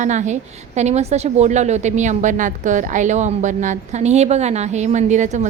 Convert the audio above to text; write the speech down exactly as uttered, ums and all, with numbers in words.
आहे. त्यांनी मस्त असे बोर्ड लावले होते, मी अंबरनाथकर, I love Ambernath. आणि हे बघा ना, हे मंदिराचं.